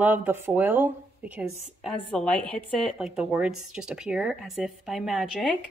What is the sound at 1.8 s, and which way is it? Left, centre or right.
A woman's voice, centre.